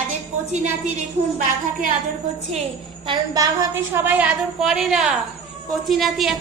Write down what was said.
তাদের কচি নাতি দেখুন বাঘাকে আদর করছে, কারণ বাঘাকে সবাই আদর করে না। কচি নাতি।